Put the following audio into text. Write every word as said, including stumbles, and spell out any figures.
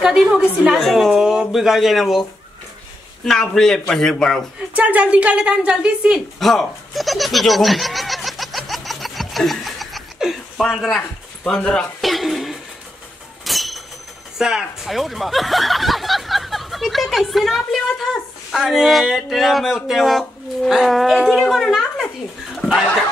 कदी हो गए सिला ओ बिगड़ गए ना वो नाप ले पैसे पड़ो। चल जल्दी कर लेता हम जल्दी सिल। हाँ पीछे घूम। पंद्रह पंद्रह सात। इतने कैसे नाप लेवा था? अरे तेरा मैं उतने वो एथी के कोनो नाप लेथे। अरे।